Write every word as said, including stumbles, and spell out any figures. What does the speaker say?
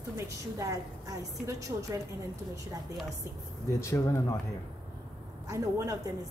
To make sure that I see the children and then to make sure that they are safe. The children are not here. I know one of them is.